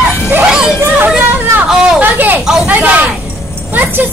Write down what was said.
What are you doing? No. Oh. Okay. Oh, okay. God. Let's just.